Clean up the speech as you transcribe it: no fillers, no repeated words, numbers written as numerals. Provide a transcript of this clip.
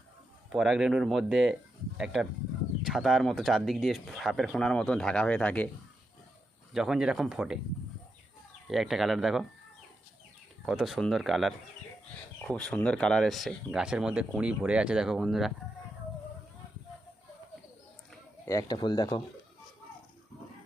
পরাগরেণুর মধ্যে একটা ছাতার মতো চারদিক দিয়ে সাপের ফোনার মতন ঢাকা হয়ে থাকে, যখন যেরকম ফোটে। এই একটা কালার দেখো, কত সুন্দর কালার, খুব সুন্দর কালার এসছে। গাছের মধ্যে কুঁড়ি ভরে আছে দেখো বন্ধুরা। এই একটা ফুল দেখো।